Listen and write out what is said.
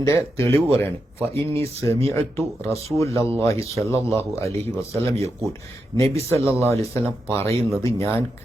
തെളിവ് പറയാണ്, ഫഇന്നി സമിഅതു റസൂലല്ലാഹി സ്വല്ലല്ലാഹു അലൈഹി വസല്ലം യഖൂൽ, നബി സല്ലല്ലാഹു അലൈഹി വസല്ലം പറയുന്നത് ഞാൻ